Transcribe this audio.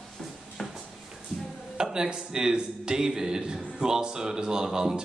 Up next is David, who also does a lot of volunteering.